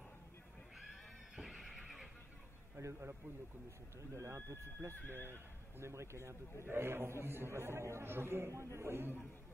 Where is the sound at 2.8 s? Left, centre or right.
Right.